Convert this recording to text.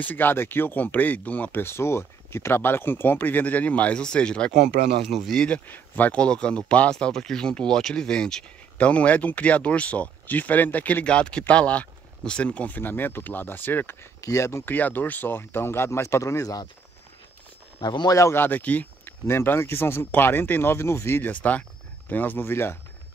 Esse gado aqui eu comprei de uma pessoa que trabalha com compra e venda de animais, ou seja, ele vai comprando as novilhas, vai colocando pasto, a outra que junta o lote ele vende. Então não é de um criador só, diferente daquele gado que tá lá no semi-confinamento, do outro lado da cerca, que é de um criador só, então é um gado mais padronizado. Mas vamos olhar o gado aqui, lembrando que são 49 novilhas, tá? Tem umas novilhas.